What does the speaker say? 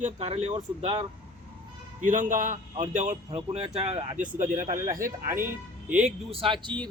कार्यालयावर सुद्धा तिरंगा अर्ध्यावर फडकवण्याचा आदेश सुद्धा देण्यात आलेला आहेत आणि एक दिवसाची.